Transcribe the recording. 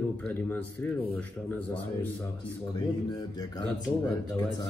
Продемонстрировала, что она за свою свободу готова отдавать.